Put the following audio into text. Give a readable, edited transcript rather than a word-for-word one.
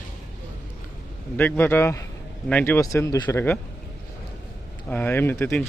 Day ভাড়া 90% 200 টাকা, এমনিতে 300।